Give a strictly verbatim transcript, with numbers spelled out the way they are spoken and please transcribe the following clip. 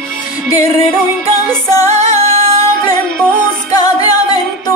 Guerrero incansable en busca de aventuras.